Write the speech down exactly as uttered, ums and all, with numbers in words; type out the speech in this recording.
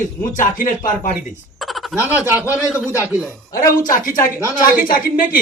હું ચાખીને જ પાર પાડી દઈશ. ના ના, ચાખવા નહીં તો હું ચાખી લે. અરે હું ચાખી ચાખી ચાખી ના, ના, એ- ચાખીને મેં.